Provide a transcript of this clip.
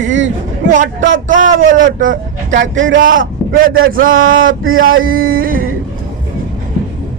වට්ටක්කා වලට කැකිරා වෙදෙස පියයි.